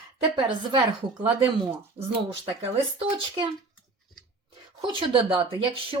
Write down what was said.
Тепер зверху кладемо знову ж таки листочки. Хочу додати, якщо